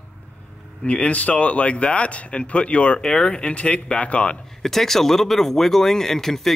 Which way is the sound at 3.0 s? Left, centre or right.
Centre.